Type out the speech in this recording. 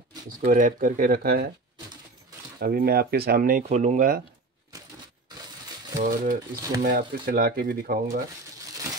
इसको रैप करके रखा है। अभी मैं आपके सामने ही खोलूँगा और इसको मैं आपको चला के भी दिखाऊंगा।